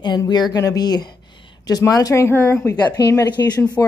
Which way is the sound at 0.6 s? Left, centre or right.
Left.